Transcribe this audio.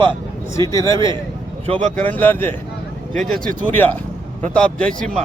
CT Ravi, Shobha Karandlaje, Tejasvi Surya, Pratap Jayasimha.